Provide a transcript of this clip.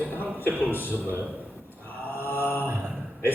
한국 제품을 쓰셨나요? 아.